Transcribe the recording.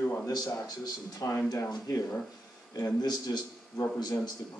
On this axis and time down here, and this just represents the